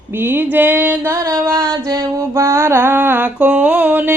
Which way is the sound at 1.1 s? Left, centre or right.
Right.